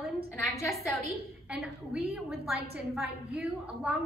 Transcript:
And I'm Jess Sody. And we would like to invite you, along